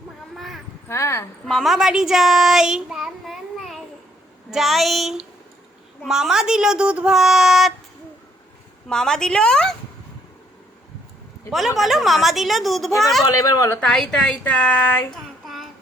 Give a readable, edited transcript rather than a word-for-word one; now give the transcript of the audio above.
হ্যাঁ। মামা বাড়ি যাই যাই, মামা দিল দুধ ভাত, মামা দিল, বলো বলো, মামা দিল দুধ ভাত। এবার বলো, এবার বলো, তাই তাই তাই।